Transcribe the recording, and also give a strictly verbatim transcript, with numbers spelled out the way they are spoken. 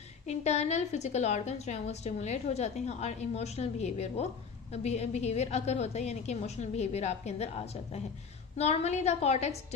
Internal physical organs जो हैं वो स्टिमुलेट हो जाते हैं और इमोशनल बिहेवियर वो बिहेवियर अकर होता है, यानी कि इमोशनल बिहेवियर आपके अंदर आ जाता है। Normally the cortex.